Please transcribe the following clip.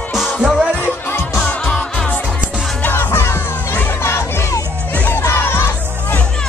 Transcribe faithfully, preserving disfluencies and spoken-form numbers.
Y'all ready?